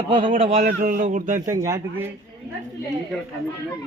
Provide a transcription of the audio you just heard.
కోసం కూడా వాలంటీర్లు ఉండకూడదు అంటే ఇంకేంటికి? ఎన్నికల కమిషనర్.